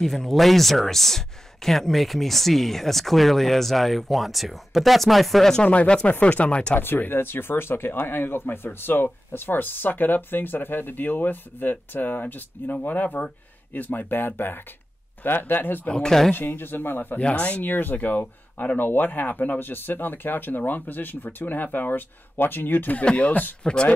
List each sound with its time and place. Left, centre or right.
0.0 s speech: centre
5.7 s speech: left
6.8 s speech: left
15.9 s speech: centre
16.3 s speech: left
17.2 s speech: left
17.6 s speech: left
23.6 s speech: centre